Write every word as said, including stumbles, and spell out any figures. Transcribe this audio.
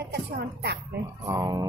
กระชอนตักเลย อ๋อ